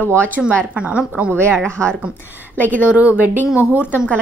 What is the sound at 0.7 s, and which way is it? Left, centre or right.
Speech, centre.